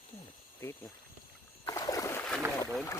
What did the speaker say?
ติดอยู่ เนี่ยเดิน